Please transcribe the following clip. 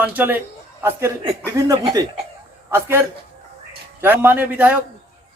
অঞ্চলে আজকের বিভিন্ন বুথে আজকের মাননীয় বিধায়ক।